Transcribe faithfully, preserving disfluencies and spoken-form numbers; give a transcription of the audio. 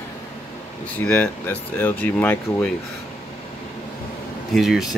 You see that? That's the L G microwave. Here's your